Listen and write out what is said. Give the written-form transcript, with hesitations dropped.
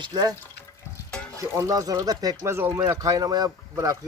Ki ondan sonra da pekmez olmaya, kaynamaya bırakıyor.